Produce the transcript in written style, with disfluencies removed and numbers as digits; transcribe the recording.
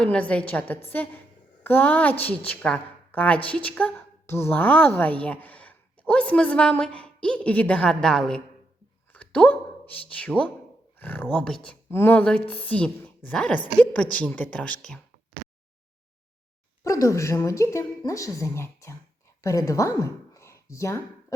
Зайчата, це качечка. Качечка плаває. Ось ми з вами і відгадали, хто що робить. Молодці! Зараз відпочиньте трошки. Продовжуємо, діти, наше заняття. Перед вами я.